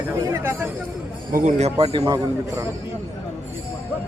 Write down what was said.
बघून घ्या पाठीमागून मित्रांनो.